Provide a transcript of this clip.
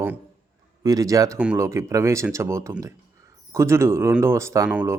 వీరి జాతకంలోకి ప్రవేశించబోతుంది. కుజుడు రెండవ స్థానంలో.